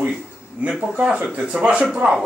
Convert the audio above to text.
Ви не покажете, це ваше право.